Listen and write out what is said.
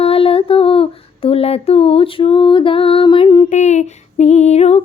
తులతూచుదామంటే నీరు.